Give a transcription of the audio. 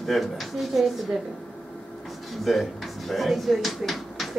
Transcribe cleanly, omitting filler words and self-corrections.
DB. Și aici este DB. D, B. 12.